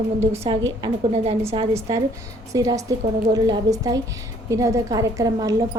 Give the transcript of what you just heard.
ముందుకు సాగి అనుకున్న దాన్ని సాధిస్తారు. స్థిరాస్తి కొనుగోలు లాభిస్తాయి. వినోద కార్యక్రమాల్లో.